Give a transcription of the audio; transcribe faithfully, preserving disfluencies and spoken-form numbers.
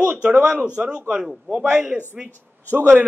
ચડવાનું શરૂ કર્યું, મોબાઈલને સ્વિચ શું કરી?